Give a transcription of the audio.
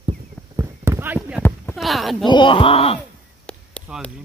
Ai, ah, não. Porra! Sozinho.